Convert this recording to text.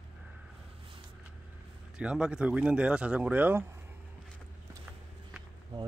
지금 한 바퀴 돌고 있는데요, 자전거로요.